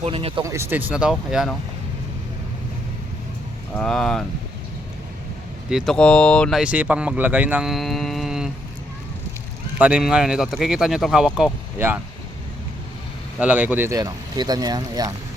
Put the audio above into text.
Po ninyo tong stage na to. Ayan oh. Ayan. Dito ko naisipang maglagay ng tanim ngayon. Ito, nakikita nyo itong hawak ko. Ayan. Lalagay ko dito yan oh. Kita nyo yan. Ayan.